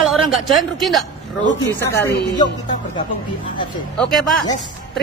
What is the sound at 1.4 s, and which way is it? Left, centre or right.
Speech, left.